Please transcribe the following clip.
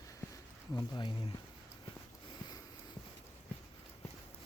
Mga bahay nila.